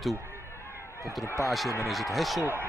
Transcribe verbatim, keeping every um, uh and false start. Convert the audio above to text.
Toe. Komt er een paasje en dan is het Hessel.